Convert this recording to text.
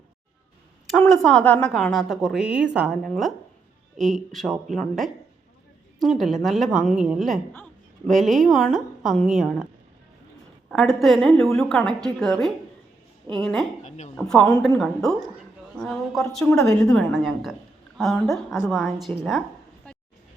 നമ്മൾ സാധാരണ കാണാത്ത കുറേ സാധനങ്ങൾ ഈ ഷോപ്പിലുണ്ട്. എന്നിട്ടല്ലേ നല്ല ഭംഗിയല്ലേ? വിലയുമാണ് ഭംഗിയാണ്. അടുത്ത് തന്നെ ലുലു കണക്റ്റിൽ കയറി ഇങ്ങനെ ഫൗണ്ടൻ കണ്ടു. കുറച്ചും കൂടെ വലുത് വേണം ഞങ്ങൾക്ക്, അതുകൊണ്ട് അത് വാങ്ങിച്ചില്ല.